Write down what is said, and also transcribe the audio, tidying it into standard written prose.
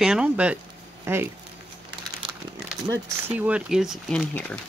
Channel, but hey, let's see what is in here.